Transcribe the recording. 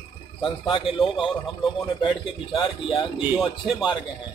संस्था के लोग और हम लोगों ने बैठ के विचार किया कि जो अच्छे मार्ग हैं।